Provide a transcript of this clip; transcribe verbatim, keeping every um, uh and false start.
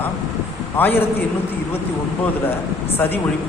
ஆயிரத்தி எண்ணூற்றி இருபத்தி ஒன்பதில் சதி ஒழிப்பு.